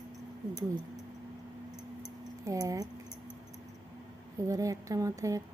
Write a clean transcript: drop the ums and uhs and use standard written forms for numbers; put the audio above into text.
2, 1। এবারে একটা মাথায়।